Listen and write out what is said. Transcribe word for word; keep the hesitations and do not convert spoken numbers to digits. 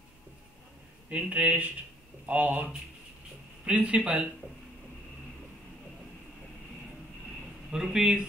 Interest on principal rupees.